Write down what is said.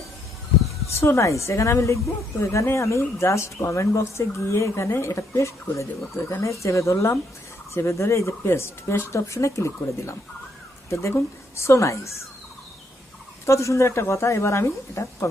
So nice এখানে আমি লিখবো। তো এখানে আমি জাস্ট কমেন্ট বক্সে গিয়ে এখানে এটা পেস্ট করে দেবো। তো এখানে চেপে ধরলাম, চেপে ধরে এই যে পেস্ট অপশনে ক্লিক করে দিলাম। তো দেখুন সো নাইস, কত সুন্দর একটা কথা। এবার আমি এটা